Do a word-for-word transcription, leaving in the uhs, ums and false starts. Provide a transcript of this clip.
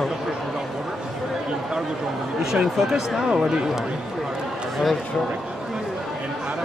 You showing focus now, or what do you want?